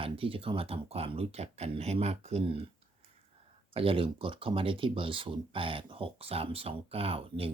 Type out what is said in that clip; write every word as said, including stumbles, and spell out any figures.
ที่จะเข้ามาทำความรู้จักกันให้มากขึ้น ก็อย่าลืมกดเข้ามาได้ที่เบอร์ ศูนย์ แปด หก สาม สอง เก้า หนึ่ง